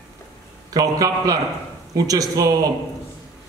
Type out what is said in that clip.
Kao kaplar učestvovao.